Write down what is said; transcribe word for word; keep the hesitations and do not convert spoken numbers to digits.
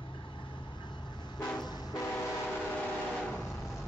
(no speech)